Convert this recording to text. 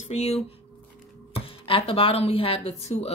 For you. At the bottom, we have the Two